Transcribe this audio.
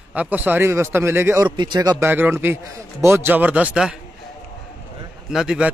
आपको सारी व्यवस्था मिलेगी। और पीछे का बैकग्राउंड भी बहुत ज़बरदस्त है, नदी।